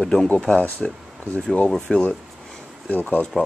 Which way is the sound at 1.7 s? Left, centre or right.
Centre.